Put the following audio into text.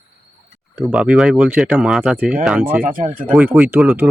তো বাপি ভাই বলছে একটা মাছ আছে, টানছে। কই কই, তোলো তোলো।